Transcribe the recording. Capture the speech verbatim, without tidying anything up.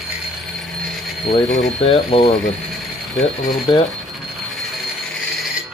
Blade a little bit, lower the bit a little bit.